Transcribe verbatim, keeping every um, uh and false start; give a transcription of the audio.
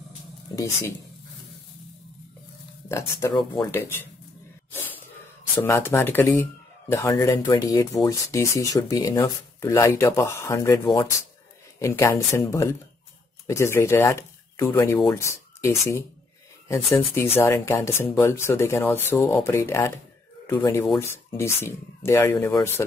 D C. That's the rope voltage. So mathematically, the hundred twenty-eight volts D C should be enough to light up a hundred watts incandescent bulb, which is rated at two twenty volts A C. And since these are incandescent bulbs, so they can also operate at two twenty volts D C. They are universal.